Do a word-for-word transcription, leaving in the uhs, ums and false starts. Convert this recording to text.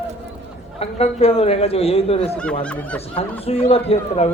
한강변으로 해가지고 여의도에서 왔는데 산수유가 피었더라고요.